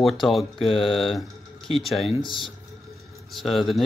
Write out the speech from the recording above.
Warthog keychains. So the